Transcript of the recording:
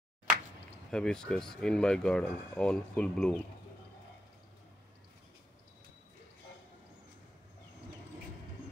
Hibiscus in my garden on full bloom.